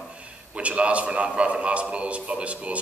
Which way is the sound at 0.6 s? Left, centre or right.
Right.